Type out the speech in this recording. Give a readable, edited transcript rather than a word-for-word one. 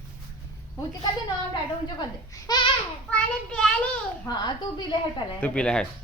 ઊંચો કરી દે ને, આમ ડાટો ઊંચો કરી દે. હા, તું પી લે હેડ પહેલા. તું પી લે હેડ.